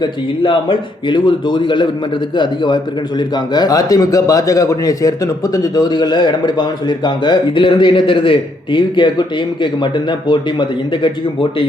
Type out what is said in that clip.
கட்சி இல்லாமல் 70 தொகுதிகளில் வின் பண்றதுக்கு அதிக வாய்ப்பு இருக்குன்னு சொல்லியிருக்காங்க. அதிமுக பாஜக கூட்டணியை சேர்த்து 35 தொகுதிகளில் இடம் பிடிப்பாங்கன்னு சொல்லியிருக்காங்க. இதுல இருந்து என்ன தெரியுது? டிவிகேக்கும் டிஎம்கேக்கு மட்டும்தான் போட்டி, மற்ற எந்த கட்சிக்கும் போட்டி.